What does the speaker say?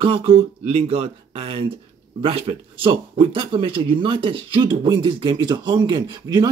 Lukaku, Lingard and Rashford. So with that formation, United should win this game. It's a home game.